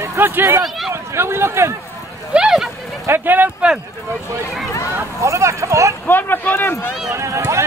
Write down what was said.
Good, Jaden. Now we looking. Get open. Oliver, come on. Come on, record him.